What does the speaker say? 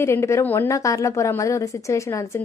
ரெண்டு பேரும் ஒன்னா கார்ல போற மாதிரி ஒரு சுச்சுவேஷன் வந்துச்சு.